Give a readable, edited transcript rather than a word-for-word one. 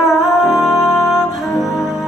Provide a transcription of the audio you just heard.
Up high.